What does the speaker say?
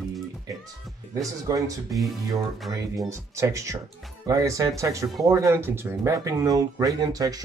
it. This is going to be your gradient texture. Like I said, texture coordinate into a mapping node, gradient texture.